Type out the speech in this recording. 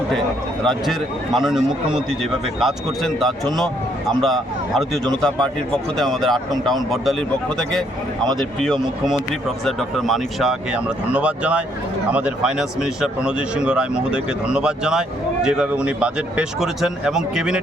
রাজ্যের মাননীয় মুখ্যমন্ত্রী যেভাবে কাজ করছেন তার জন্য আমরা ভারতীয় জনতা পার্টির পক্ষ থেকে, আমাদের ৮ নং টাউন বড়দোয়ালির পক্ষ থেকে আমাদের প্রিয় মুখ্যমন্ত্রী প্রফেসর ডক্টর মানিক সাহাকে আমরা ধন্যবাদ জানাই। আমাদের ফাইন্যান্স মিনিস্টার প্রণজিৎ সিংহ রায় মহোদয়কে ধন্যবাদ জানাই, যেভাবে উনি বাজেট পেশ করেছেন এবং ক্যাবিনেট।